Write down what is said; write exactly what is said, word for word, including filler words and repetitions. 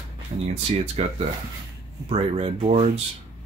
And you can see it's got the bright red boards.